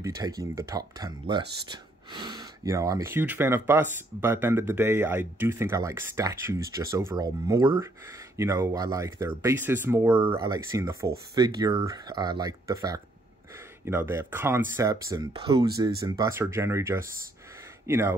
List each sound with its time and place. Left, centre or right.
0.0 s speech: centre